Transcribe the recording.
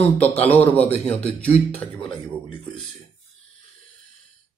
অনন্ত কালৰ বাবে সিহঁতে জুইত থাকিব লাগিব বুলি কৈছে।